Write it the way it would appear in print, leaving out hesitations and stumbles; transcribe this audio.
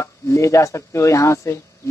ले जा सकते हो यहाँ से।